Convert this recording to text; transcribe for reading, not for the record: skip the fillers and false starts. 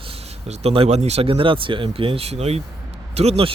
Że to najładniejsza generacja M5. No i trudno się